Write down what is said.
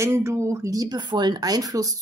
Wenn du liebevollen Einfluss